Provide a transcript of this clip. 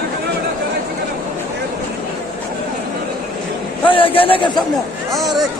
এই, সামনে। আরে।